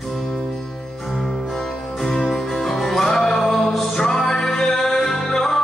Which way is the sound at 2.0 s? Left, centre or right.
Centre.